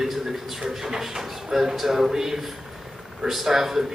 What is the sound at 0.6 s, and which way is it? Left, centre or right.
Speech, centre.